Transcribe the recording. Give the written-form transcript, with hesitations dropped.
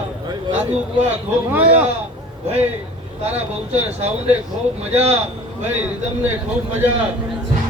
નાથુ બુઆ ખૂબ મજા ભાઈ, તારા બહુચર સાઉન્ડે ખૂબ મજા ભાઈ, રિધમને ખૂબ મજા.